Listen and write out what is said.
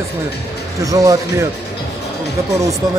Тяжелоатлет, который установил.